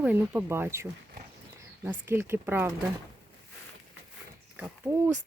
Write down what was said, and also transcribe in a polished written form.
Ну, побачу, наскільки правда. Капуста.